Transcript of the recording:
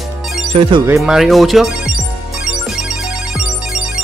Chơi thử game Mario trước.